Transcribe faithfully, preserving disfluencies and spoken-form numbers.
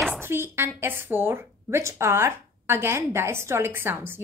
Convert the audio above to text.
S three and S four, which are again diastolic sounds.